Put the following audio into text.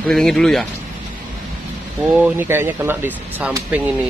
Kelilingi dulu ya. Oh, ini kayaknya kena di samping ini.